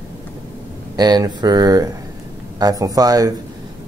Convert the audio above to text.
And for iPhone 5,